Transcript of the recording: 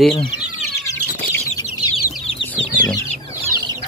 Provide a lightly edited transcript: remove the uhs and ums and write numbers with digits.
Din. So, ayun.